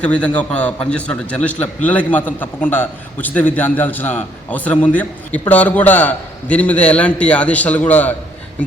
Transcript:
విధంగా పనిచేస్తున్న జర్నలిస్టుల పిల్లలకి మాత్రం తప్పకుండా ఉచిత విద్య అందాల్సిన అవసరం ఉంది. ఇప్పటివరకు కూడా దీని మీద ఎలాంటి ఆదేశాలు కూడా.